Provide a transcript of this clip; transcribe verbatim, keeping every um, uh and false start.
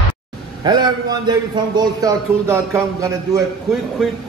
Hello everyone, David from gold star tool dot com. Gonna do a quick, quick,